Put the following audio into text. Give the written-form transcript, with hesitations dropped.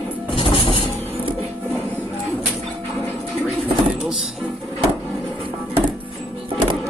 Breaker tables.